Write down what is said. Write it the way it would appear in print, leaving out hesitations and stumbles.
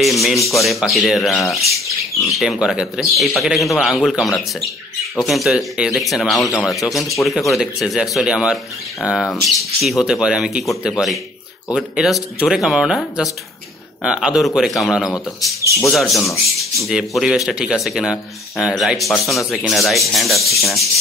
Main করে পাখিদের টেম করার ক্ষেত্রে। এই পাখিটা কিন্তু আমার আঙ্গুল কামড়াচ্ছে, ও কিন্তু দেখছেন আমার আঙুল কামড়াচ্ছে, ও কিন্তু পরীক্ষা করে দেখছে যে অ্যাকচুয়ালি আমার কি হতে পারে, আমি কি করতে পারি। ওকে এটা জাস্ট জোরে কামড়ানো না, জাস্ট আদর করে কামড়ানোর মতো, বোঝার জন্য যে পরিবেশটা ঠিক আছে কিনা, রাইট পার্সন আছে কিনা, রাইট হ্যান্ড আছে কিনা।